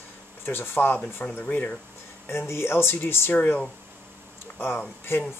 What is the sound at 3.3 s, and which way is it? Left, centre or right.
Speech, left.